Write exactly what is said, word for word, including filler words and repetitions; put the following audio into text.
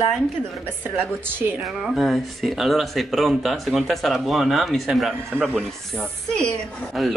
Lime, che dovrebbe essere la goccina, no? Eh sì, allora sei pronta? Secondo te sarà buona? Mi sembra, mi sembra buonissima. Sì. Allora.